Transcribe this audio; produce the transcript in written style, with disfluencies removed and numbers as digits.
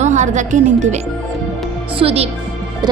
ಅರ್ಧಕ್ಕೆ ನಿಂತಿವೆ. ಸುದೀಪ್.